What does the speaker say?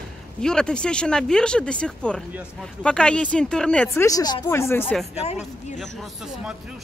Юра, ты все еще на бирже до сих пор? Я смотрю, пока есть интернет, слышишь, пользуйся. Я просто смотрю,